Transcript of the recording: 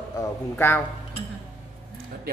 Ở vùng cao.